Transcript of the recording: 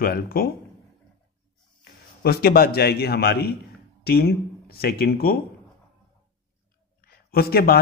12 को। उसके बाद जाएगी हमारी टीम सेकंड को। उसके बाद।